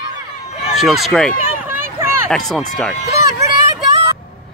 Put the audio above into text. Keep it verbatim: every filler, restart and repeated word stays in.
She looks great. Excellent start. Come on, Fernanda!